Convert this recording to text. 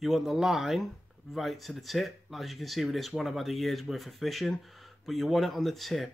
You want the line right to the tip. As you can see with this one, I've had a year's worth of fishing, but you want it on the tip.